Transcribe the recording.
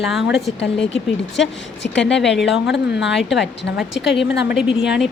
എല്ലാം കൂടെ ചിക്കനിലേക്ക് പിടിച്ച് ചിക്കന്റെ വെള്ളവും കൂടെ നന്നായിട്ട് വറ്റണം. വറ്റി കഴിയുമ്പോൾ നമ്മുടെ ബിരിയാണി.